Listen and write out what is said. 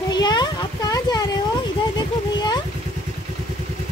भैया आप कहाँ जा रहे हो? इधर देखो भैया।